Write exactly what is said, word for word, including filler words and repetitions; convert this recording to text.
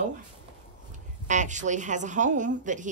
Actually has a home that he